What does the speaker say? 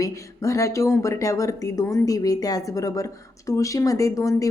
घराच्या उंबरठ्यावरती 2 दिवे, त्याचबरोबर तुळशीमध्ये 2 दिवे.